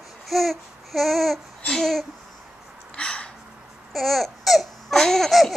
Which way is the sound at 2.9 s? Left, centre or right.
Centre.